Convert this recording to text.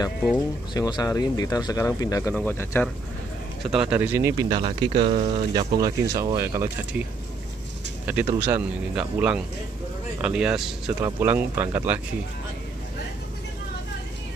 Jabung, Singosari, Blitar, sekarang pindah ke Nongkojajar. Setelah dari sini pindah lagi ke Jabung lagi insya Allah ya kalau jadi. Jadi terusan ini nggak pulang, alias setelah pulang berangkat lagi.